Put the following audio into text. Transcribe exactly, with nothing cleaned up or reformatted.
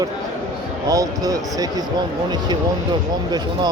altı, sekiz, on, on iki, on dört, on beş, on altı.